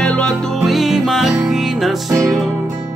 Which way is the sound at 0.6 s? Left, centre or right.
Centre.